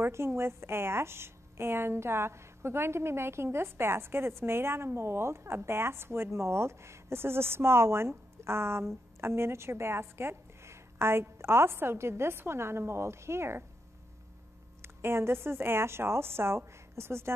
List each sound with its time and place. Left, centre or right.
0.0 s a woman's voice: right
14.8 s a woman's voice: right